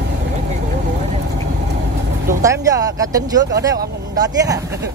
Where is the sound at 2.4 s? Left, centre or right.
Centre.